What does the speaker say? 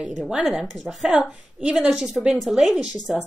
Either one of them, because Rachel, even though she's forbidden to Levi, she still has